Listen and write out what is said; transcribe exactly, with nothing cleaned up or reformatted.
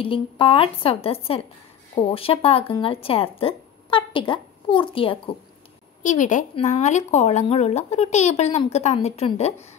Filling parts of the cell. കോശഭാഗങ്ങൾ ചേർത്ത് പട്ടിക പൂർത്തിയാക്കൂ. ഇവിടെ നാല് കോളങ്ങളുള്ള ഒരു ടേബിൾ നമുക്ക് തന്നിട്ടുണ്ട്.